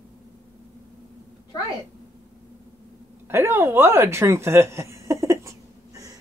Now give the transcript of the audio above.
Try it. I don't want to drink that.